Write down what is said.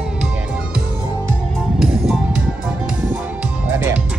Quá đẹp.